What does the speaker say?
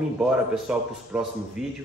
Embora, pessoal, para os próximos vídeos.